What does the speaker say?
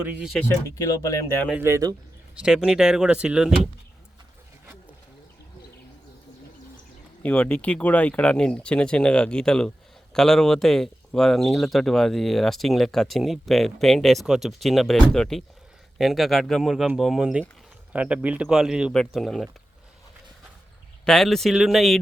Registration. Dicky లోపల ఏం damage లేదు. స్టెప్నీ టైర్ కూడా సిల్లు ఉంది. ఇగో డిక్కీ కూడా ఇక్కడ అన్ని చిన్న చిన్నగా గీతలు, కలర్ పోతే నీళ్ళతోటి అది రస్టింగ్ లెక్క వచ్చింది. పెయింట్ వేసుకోవచ్చు చిన్న బ్రష్ తోటి. వెనక ఖడ్గమృగం బొమ్మ ఉంది. అంటే బిల్ట్ క్వాలిటీ చూపెడుతుంది అన్నట్టు. టైర్లు సిల్లు ఉన్నాయి.